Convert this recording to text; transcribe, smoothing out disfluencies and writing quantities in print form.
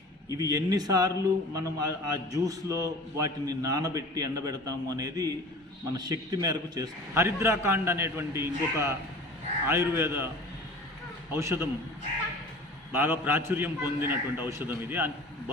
ఇవి ఎన్నిసార్లు మనం ఆ జ్యూస్లో వాటిని నానబెట్టి ఎండబెడతాము అనేది మన శక్తి మేరకు చేస్తాం. హరిద్రాకాండ్ అనేటువంటి ఇంకొక ఆయుర్వేద ఔషధం, బాగా ప్రాచుర్యం పొందినటువంటి ఔషధం ఇది.